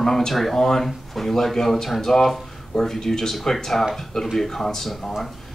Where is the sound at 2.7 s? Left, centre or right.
Centre.